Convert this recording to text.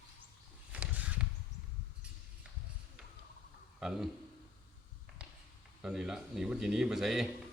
กัน ตอนนี้ละ นี่มันสิหนีไปไส